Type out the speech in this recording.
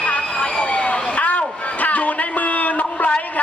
อ้าวอยู่ในมือน้องไบรท์ครับ